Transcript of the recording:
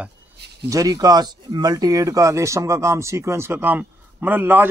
जरी का, multi add का, रेशम का काम, सीक्वेंस का काम, मतलब लाज।